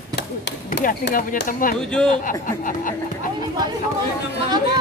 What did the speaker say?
Dia nggak punya teman. 7.